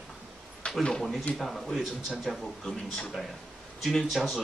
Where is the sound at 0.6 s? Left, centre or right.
Left.